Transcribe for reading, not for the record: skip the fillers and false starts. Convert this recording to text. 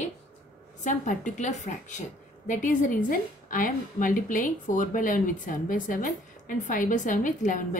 Some particular fraction. That is the reason I am multiplying 4 by 11 with 7 by 7 and 5 by 7 with 11 by